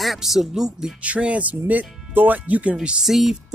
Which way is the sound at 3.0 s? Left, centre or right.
Centre.